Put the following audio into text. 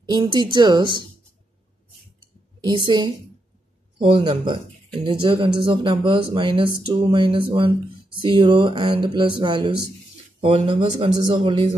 Integers is a whole number. Integer consists of numbers -2, -1, 0 and plus values. Whole numbers consist of only